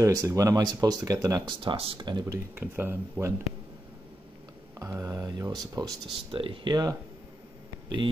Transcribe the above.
Seriously, when am I supposed to get the next task? Anybody confirm when? You're supposed to stay here.